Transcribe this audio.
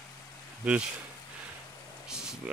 Dus.